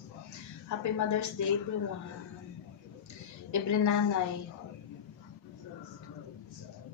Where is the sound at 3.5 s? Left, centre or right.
Left.